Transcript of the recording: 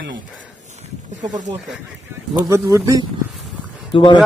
इसको प्रपोज कर। मोहब्बत बुद्धि। दोबारा।